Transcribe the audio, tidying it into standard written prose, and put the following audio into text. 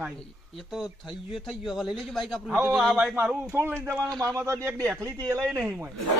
એ તો થઈ ગયું, થઈ ગયું. હવે લઈ લેજો બાઈક આપણું. હા, આ બાઈક મારું થોડું લઈને જવાનું? મારામાં તો બે ડેકલી તે લઈ નહીં મોય.